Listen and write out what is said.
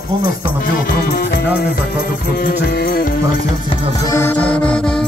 Ono stanowiło produkt finalny zakładów hutniczych pracujących nad rzeką Czarną.